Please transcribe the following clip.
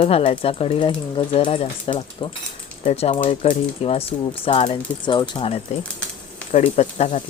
घालायचा. कढीला हिंग जरा जास्त लागतो, त्याच्यामुळे कढी किंवा सूप, सार यांची चव छान येते. कढीपत्ता घातला.